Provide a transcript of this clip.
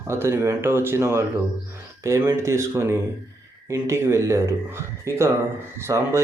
అతని వెంట వచ్చిన వాళ్ళు పేమెంట్ తీసుకొని ఇంటికి వెళ్ళారు. ఇక సాంబయ్య.